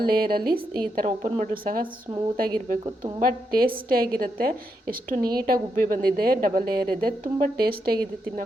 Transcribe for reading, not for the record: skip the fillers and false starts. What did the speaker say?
ಲೇಯರಲ್ಲಿ ಈ ಥರ ಓಪನ್ ಮಾಡಿದ್ರು ಸಹ ಸ್ಮೂತಾಗಿರಬೇಕು. ತುಂಬ ಟೇಸ್ಟಿಯಾಗಿರುತ್ತೆ. ಎಷ್ಟು ನೀಟಾಗಿ ಉಬ್ಬಿ ಬಂದಿದೆ, ಡಬಲ್ ಲೇಯರ್ ಇದೆ, ತುಂಬ ಟೇಸ್ಟಿಯಾಗಿದೆ ತಿನ್ನೋಕೆ.